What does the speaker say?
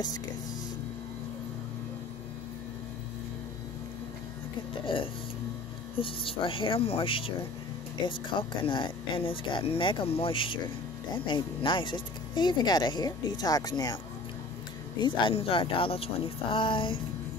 Hibiscus. Look at this. This is for hair moisture. It's coconut and it's got mega moisture. That may be nice. They even got a hair detox now. These items are $1.25.